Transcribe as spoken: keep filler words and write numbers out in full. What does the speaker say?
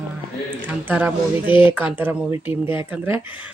Kantara ಮೂವಿಗೆ, Kantara movie ಟೀಮ್ಗೆ. ಯಾಕಂದರೆ.